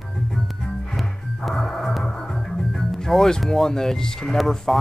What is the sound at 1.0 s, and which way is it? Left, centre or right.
Music, centre.